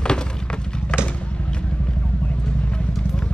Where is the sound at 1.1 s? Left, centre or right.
Left.